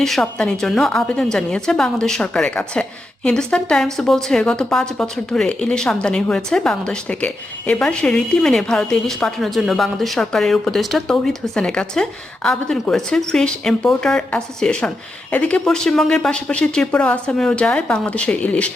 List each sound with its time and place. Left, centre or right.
0.0 s speech: centre